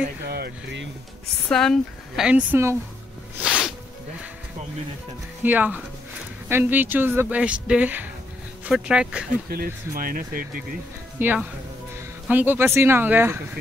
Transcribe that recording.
Like a dream. Sun and snow. Best combination. Yeah, and we choose the best day for trek. Actually, it's -8 degree. Yeah, हमको पसीना आ गया।